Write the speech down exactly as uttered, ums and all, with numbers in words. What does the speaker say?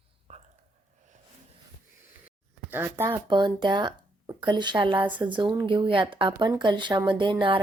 आता आपण त्या कलशाला सजवून घेऊयात. आपण कलशामध्ये नारळ.